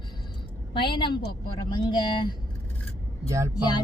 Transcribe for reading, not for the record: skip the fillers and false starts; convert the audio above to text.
பயணம் போக போகிறோம். எங்கே? யாழ்ப்பாணம்.